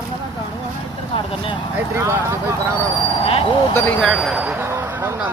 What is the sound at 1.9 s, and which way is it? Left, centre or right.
Speech, right.